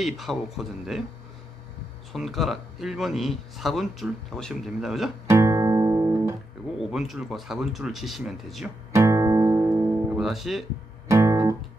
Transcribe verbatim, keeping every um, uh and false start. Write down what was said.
A 파워 코드인데요. 손가락 일 번이 사 번 줄 잡으시면 됩니다. 그죠? 그리고 오 번 줄과 사 번 줄을 치시면 되지요. 그리고 다시.